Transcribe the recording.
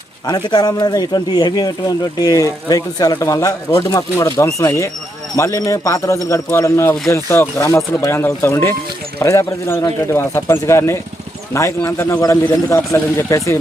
అనతి కాలంలోనే ఇటువంటి హెవీ వెహికల్స్ వెళ్ళటం వల్ల రోడ్డు మొత్తం కూడా ధ్వంసమయ్యి మళ్ళీ మేము పాత రోజులు గడుపుకోవాలన్న ఉద్దేశంతో గ్రామస్తులు భయాందోళనతో ఉండి ప్రజాప్రతినిధులైనటువంటి సర్పంచ్ గారిని, నాయకులందరినీ కూడా మీరు ఎందుకు ఆపట్లేదని చెప్పేసి.